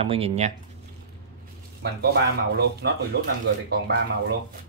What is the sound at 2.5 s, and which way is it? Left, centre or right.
Speech, right.